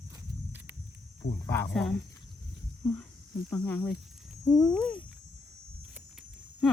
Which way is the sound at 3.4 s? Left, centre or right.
Centre.